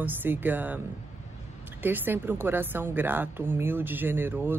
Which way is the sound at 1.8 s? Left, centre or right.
Centre.